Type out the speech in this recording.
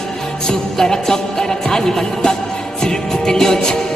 숟가락 젓가락 잔이 만든 밥 슬프텐 여자.